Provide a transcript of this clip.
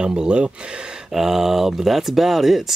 Down below. But that's about it.